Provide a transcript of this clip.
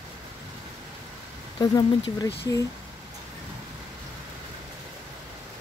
Τ' να μπουν τη βροχή.